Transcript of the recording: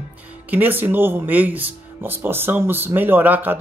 Que nesse novo mês nós possamos melhorar cada